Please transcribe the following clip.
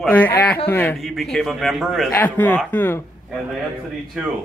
And he became a member at the Rock, and Anthony too.